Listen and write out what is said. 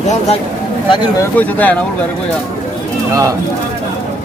জাকির ভাই কইছে দেয় না, ভাই কইয়া। হ্যাঁ।